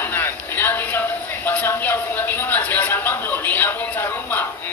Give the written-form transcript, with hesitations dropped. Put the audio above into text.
Pinagi sa pagsangyaw sa mga tinunan sila San Pablo ning abot sa Roma.